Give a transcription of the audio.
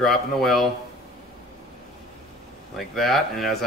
Drop in the well like that, and as